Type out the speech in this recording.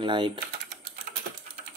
Like.